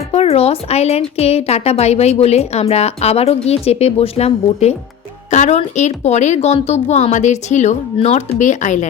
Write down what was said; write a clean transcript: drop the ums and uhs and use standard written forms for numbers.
তারপর রস আইল্যান্ডকে tata bye bye বলে আমরা আবারও গিয়ে চেপে বসলাম বোটে, কারণ এর পরের গন্তব্য আমাদের ছিল নর্থ বে আইল্যান্ড।